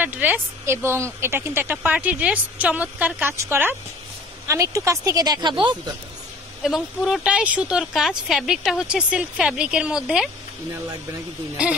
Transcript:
Dress এবং এটা কিন্তু একটা পার্টি ড্রেস, চমৎকার কাজ করা। আমি একটু কাছ থেকে দেখাবো। এবং পুরোটাই সুতোর কাজ, ফ্যাব্রিকটা হচ্ছে সিল্ক ফ্যাব্রিকের মধ্যে। ইনার লাগবে না কিন্তু, ইনার।